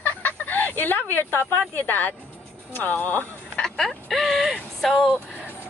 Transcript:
You love your top, aren't you, Dad? Oh. So,